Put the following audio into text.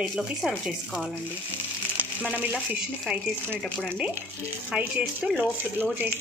ప్లేట్లోకి సర్వ్ చేసుకోవాలండి. మనం ఇలా ఫిష్ని ఫ్రై చేసుకునేటప్పుడు అండి హై చేస్తూ లో చేస్తూ.